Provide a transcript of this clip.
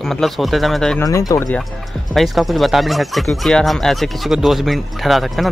मतलब सोते समय तो इन्होंने नहीं तोड़ दिया भाई, इसका कुछ बता भी नहीं सकते क्योंकि यार हम ऐसे किसी को दोष भी ठहरा सकते ना।